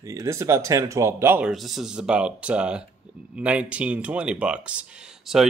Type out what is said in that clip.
This is about $10 or $12. This is about 19, 20 bucks. So